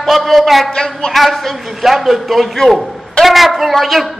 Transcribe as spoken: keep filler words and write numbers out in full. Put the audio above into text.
Kpɔ be womate ŋu ase ŋkeke ame etɔ̃ dzi o. Ela kplɔ ye.